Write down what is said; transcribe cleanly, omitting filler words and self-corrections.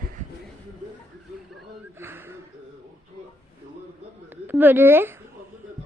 Böyle.